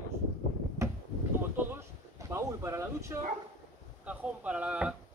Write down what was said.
Como todos, baúl para la ducha, cajón para la